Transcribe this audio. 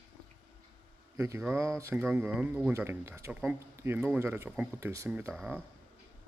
여기가 생강근 녹은 자리입니다. 조금 이 녹은 자리에 조금 붙어 있습니다.